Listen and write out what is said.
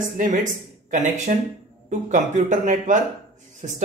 Limits connection to computer network, system.